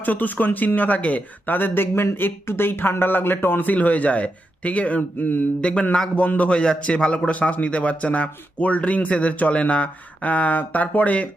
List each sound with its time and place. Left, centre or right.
0.0 s speech: left
1.5 s speech: left
3.7 s speech: left
5.2 s speech: left
6.1 s speech: left
6.6 s a man's voice: left